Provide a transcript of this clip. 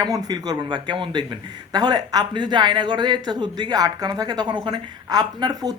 কেমন ফিল করবেন বা কেমন দেখবেন? তাহলে আপনি যদি আয়নাঘরে চতুর্দিকে আটকানো থাকে, তখন ওখানে আপনার।